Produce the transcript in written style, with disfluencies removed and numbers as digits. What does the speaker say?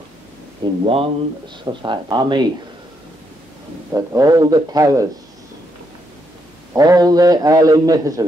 In one society. Army, that all the terrors, all the early myths.